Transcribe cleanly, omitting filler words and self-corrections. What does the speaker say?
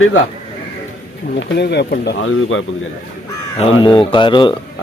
ഇതാ. മൂക്കിന് കുഴപ്പമുണ്ടോ? അത് കുഴപ്പമൊന്നുമില്ലല്ലോ. ആ മൂക്കാറ്.